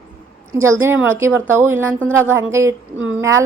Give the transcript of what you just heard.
ಜಲ್ದಿನೇ ಮೊಳಕೆ ಬರ್ತಾವೆ. ಇಲ್ಲಾಂತಂದ್ರೆ ಅದು ಹಾಗೆ ಮ್ಯಾಲೆ.